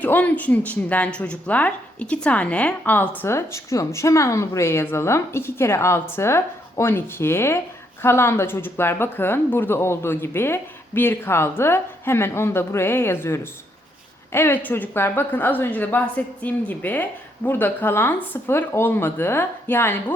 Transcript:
13'ün içinden çocuklar 2 tane 6 çıkıyormuş. Hemen onu buraya yazalım. 2 kere 6 12. Kalan da çocuklar bakın burada olduğu gibi 1 kaldı. Hemen onu da buraya yazıyoruz. Evet çocuklar, bakın az önce de bahsettiğim gibi burada kalan 0 olmadı. Yani bu